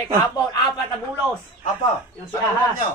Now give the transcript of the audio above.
Kahapon, apat na bulos. Apa? Yung si Ahas. Ano ulam niyo?